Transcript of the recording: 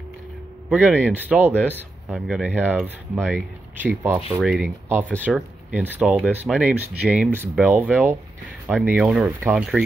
We're going to install this. I'm going to have my chief operating officer install this. My name's James Belleville. I'm the owner of Concrete